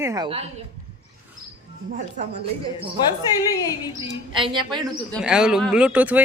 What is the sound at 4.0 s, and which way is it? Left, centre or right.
Speech, centre.